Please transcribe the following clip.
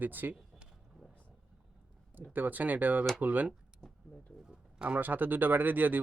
দিচ্ছি, দেখতে পাচ্ছেন এটা এভাবে খুলবেন। আমরা সাথে দুইটা ব্যাটারি দিয়ে দিব।